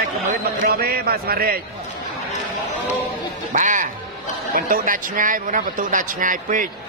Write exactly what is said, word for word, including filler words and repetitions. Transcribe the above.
កមើលមកគ្រាប់ទេបាទ ស្មារតីបាទ បន្ទុដាច់ឆ្ងាយបងណា បន្ទុដាច់ឆ្ងាយពេក។